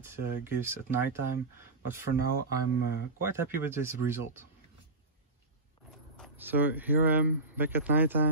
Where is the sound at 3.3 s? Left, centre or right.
Centre.